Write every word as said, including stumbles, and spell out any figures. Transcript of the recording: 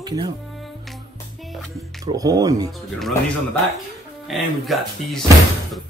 Fucking out. Put a hole in me. So we're gonna run these on the back, and we've got these for the